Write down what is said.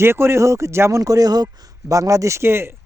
যে করে হোক, যেমন করে হোক বাংলাদেশকে।